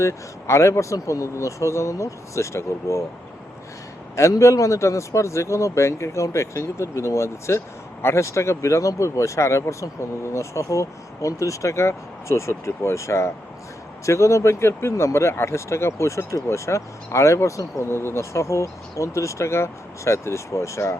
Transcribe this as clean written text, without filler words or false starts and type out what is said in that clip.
2.5% প্রণোদনা সহ জানানোর চেষ্টা করব। NBL money transfer যে কোনো ব্যাংক অ্যাকাউন্টে 1 রিঙ্গিতের বিনিময়ে দিচ্ছে 28 টাকা 92 পয়সা, 2.5% প্রণোদনা সহ 29 টাকা 64 পয়সা। যে কোনো ব্যাংকের পিন নাম্বারে 28 টাকা 65 পয়সা, 2.5% প্রণোদনা সহ 29 টাকা 37 পয়সা।